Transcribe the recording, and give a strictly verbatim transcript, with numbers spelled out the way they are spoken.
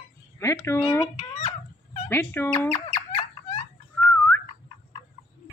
Mittu Mittu.